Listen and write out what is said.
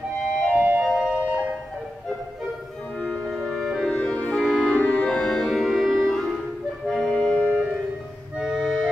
(no speech)